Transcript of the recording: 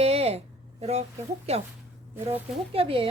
이렇게 혹겹, 이렇게 혹겹이에요.